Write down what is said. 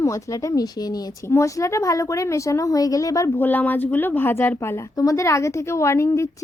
মশলাটা মিশিয়ে নিয়েছি। মশলাটা ভালো করে মেশানো হয়ে গেলে এবার ভোলা মাছগুলো ভাজার পালা। তোমাদের আগে থেকে ওয়ার্নিং দিচ্ছি,